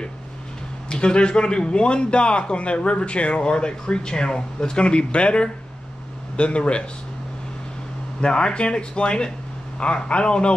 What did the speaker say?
Because there's going to be one dock on that river channel or that creek channel that's going to be better than the rest. Now, I can't explain it. I don't know.